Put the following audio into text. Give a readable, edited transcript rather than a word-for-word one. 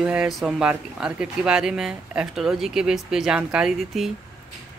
जो है सोमवार की मार्केट के बारे में एस्ट्रोलॉजी के बेस पे जानकारी दी थी।